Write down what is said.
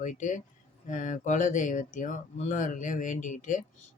போயிட்டு குல தெய்வத்தையும் முன்னோர்களையும் வேண்டிக்கிட்டு.